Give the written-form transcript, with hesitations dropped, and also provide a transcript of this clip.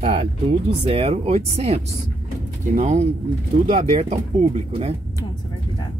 Tudo 0800, que não, tudo aberto ao público, né? Não, você vai virar.